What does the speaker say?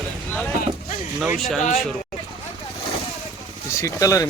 980 रुपये. Seat colour आहे.